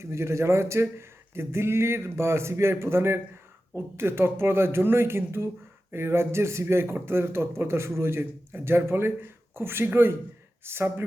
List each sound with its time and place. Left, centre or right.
0.0 s speech: right